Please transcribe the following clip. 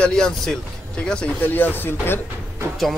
Italian silk, ঠিক আছে, Italian সিল্কের খুব চমৎকার।